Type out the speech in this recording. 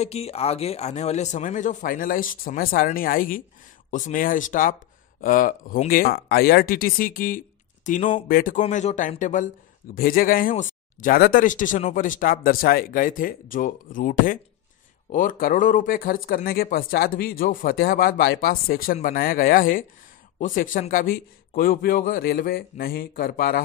कि आगे आने वाले समय में जो फाइनलाइज्ड समय सारणी आएगी उसमें यह स्टाफ होंगे। IRTTC की तीनों बैठकों में जो टाइम टेबल भेजे गए हैं उस ज़्यादातर स्टेशनों पर स्टाफ दर्शाए गए थे जो रूट है, और करोड़ों रुपए खर्च करने के पश्चात भी जो फतेहाबाद बाईपास सेक्शन बनाया गया है उस सेक्शन का भी कोई उपयोग रेलवे नहीं कर पा रहा।